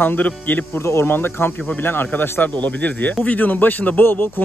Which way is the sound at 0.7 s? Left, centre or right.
Left.